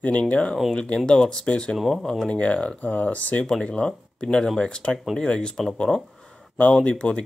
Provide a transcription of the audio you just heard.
இது நீங்கள் உங்களுக்கு எந்த ஒர்க் ஸ்பேஸ் வேணுமோ அங்கே நீங்கள் சேவ் பண்ணிக்கலாம். பின்னாடி நம்ம எக்ஸ்ட்ராக்ட் பண்ணி இதை யூஸ் பண்ண போகிறோம். நான் வந்து இப்போதைக்கு.